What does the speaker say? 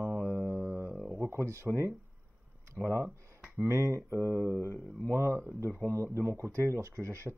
Reconditionnés. Voilà. Mais moi, de mon côté, lorsque j'achète